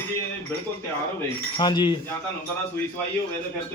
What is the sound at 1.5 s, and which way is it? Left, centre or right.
Speech, centre.